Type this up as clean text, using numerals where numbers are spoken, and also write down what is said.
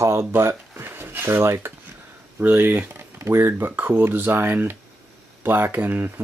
Called, but they're like really weird but cool design, black and